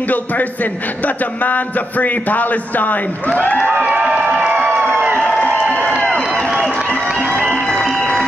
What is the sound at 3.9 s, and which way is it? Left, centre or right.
Crowd, centre.